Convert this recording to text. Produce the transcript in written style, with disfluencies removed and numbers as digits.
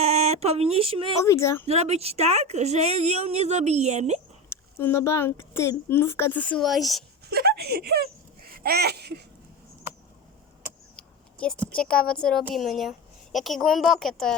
Powinniśmy O, widzę. zrobić tak, że ją nie zabijemy. No na bank, ty, mówka to słozi. Jest ciekawe, co robimy, nie? Jakie głębokie to.